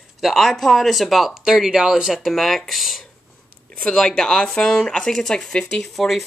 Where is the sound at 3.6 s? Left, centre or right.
Centre.